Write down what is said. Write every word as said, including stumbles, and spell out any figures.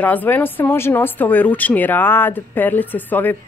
Razdvojeno se može nositi, ovo je ručni rad, perlice su ove.